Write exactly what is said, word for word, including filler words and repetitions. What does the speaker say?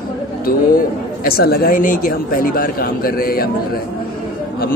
तो ऐसा लगा ही नहीं कि हम पहली बार काम कर रहे हैं या मिल रहे हैं। हम।